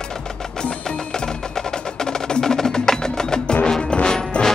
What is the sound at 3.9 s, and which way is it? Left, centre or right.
Music, left.